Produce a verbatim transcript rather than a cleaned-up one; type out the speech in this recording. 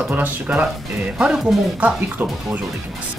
トラッシュから、えー、ファルコモンかイクトも登場できます。